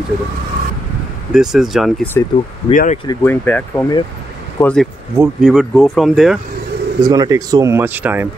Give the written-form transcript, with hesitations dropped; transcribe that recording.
This is Janki Setu. We are actually going back from here because if we would go from there, it's gonna take so much time.